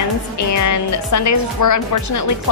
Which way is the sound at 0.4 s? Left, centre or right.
Left.